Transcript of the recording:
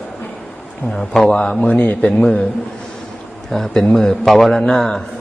เพราะว่ามื้อนี้เป็นมื้อปวารณา